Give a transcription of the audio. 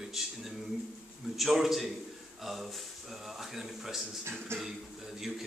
Which in the majority of academic presses would be the UK.